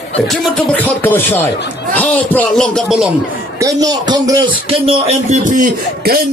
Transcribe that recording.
Ka jingmut jingpyrkhat kaba shai. Ha u Prah long katba long. Kano Congress, kano NPP, kano.